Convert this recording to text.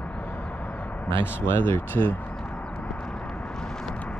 Nice weather too.